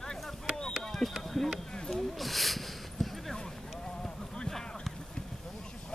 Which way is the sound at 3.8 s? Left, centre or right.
Centre.